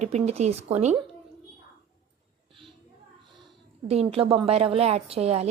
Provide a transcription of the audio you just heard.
పిండి తీసుకొని దీంట్లో బొంబాయి రవ్వలో యాడ్ చేయాలి.